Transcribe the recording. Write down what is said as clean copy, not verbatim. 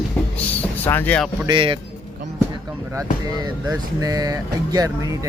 સાંજે આપણે કમસે કમ રાતે 10:11.